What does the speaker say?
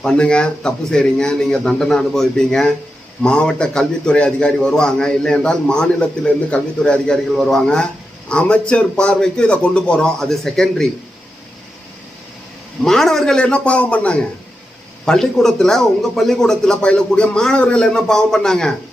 பண்ணுங்க, தப்பு செய்றீங்க, நீங்க தண்டனை அனுபவிப்பீங்க. மாவட்ட கல்வித்துறை அதிகாரி வருவாங்க, இல்லை என்றால் மாநிலத்திலிருந்து கல்வித்துறை அதிகாரிகள் வருவாங்க. அமைச்சர் பார்வைக்கு இதை கொண்டு போறோம், அது செகண்டரி. மாணவர்கள் என்ன பாவம் பண்ணாங்க? பள்ளிக்கூடத்துல, உங்க பள்ளிக்கூடத்துல பயிலக்கூடிய மாணவர்கள் என்ன பாவம் பண்ணாங்க?